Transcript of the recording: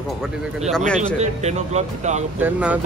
But இது கொஞ்சம் கம்மியாச்சு. 10 o'clock கிட்ட ஆகும். 10 ஆகுது.